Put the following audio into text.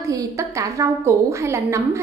Thì tất cả rau củ hay là nấm.